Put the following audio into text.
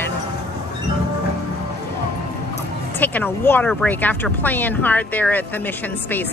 Taking a water break after playing hard there at the Mission Space.